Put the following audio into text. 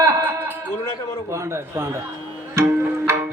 बोलू नका बरोबर. पांडा आहे, पांडा.